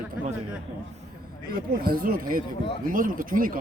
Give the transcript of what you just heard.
일단. 맞아요. 이거 볼 간수는 당연히 되고 눈 맞으면 또 주니까.